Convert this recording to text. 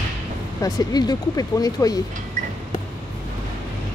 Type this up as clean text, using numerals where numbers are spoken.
Enfin, c'est l'huile de coupe et pour nettoyer.